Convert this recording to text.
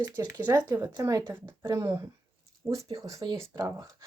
Шестірки жезлів, отримаєте перемогу, успіх у своїх справах.